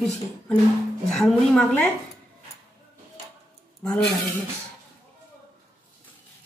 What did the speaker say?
মানে ঝালমুড়ি মাখলে ভালো লাগে বেশ।